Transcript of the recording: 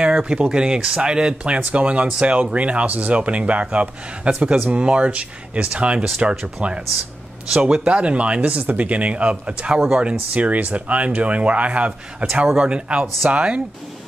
Air, people getting excited, plants going on sale, greenhouses opening back up. That's because March is time to start your plants. So with that in mind, this is the beginning of a tower garden series that I'm doing where I have a tower garden outside.